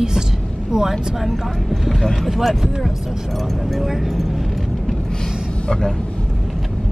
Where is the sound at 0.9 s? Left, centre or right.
Centre.